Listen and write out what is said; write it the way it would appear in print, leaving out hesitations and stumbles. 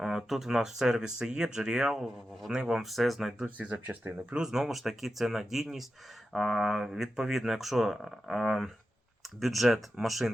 Тут в нас сервіси є, GRL, вони вам все знайдуть, всі запчастини. Плюс, знову ж таки, це надійність. Відповідно, якщо бюджет машин.